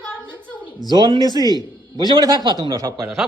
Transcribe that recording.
Zone নিছি, বসে পড়ে থাকবা তোমরা সব কয়টা সব।